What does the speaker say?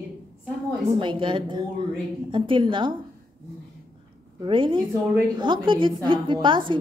Samoa is Oh my open God. Already. Until now? Really? It's already open How could in it be Samoa. Possible?